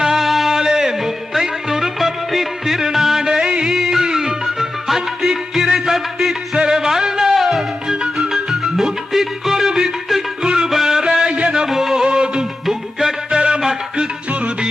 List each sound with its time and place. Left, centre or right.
0.0 s music: centre
7.9 s music: centre
10.7 s music: centre
11.3 s music: right
11.5 s music: centre
12.0 s music: right
12.6 s music: centre
13.3 s music: right
14.3 s music: right